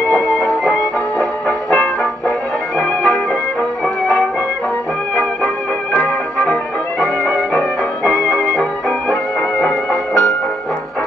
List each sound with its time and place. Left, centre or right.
2.8 s music: left
5.9 s music: left
9.6 s music: left